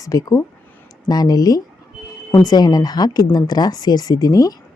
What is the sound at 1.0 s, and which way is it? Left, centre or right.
A woman's voice, left.